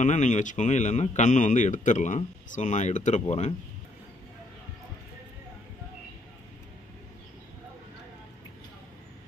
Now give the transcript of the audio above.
வேணால் நீங்கள் வச்சுக்கோங்க, இல்லைன்னா கன்று வந்து எடுத்துடலாம். ஸோ நான் எடுத்துட போகிறேன்.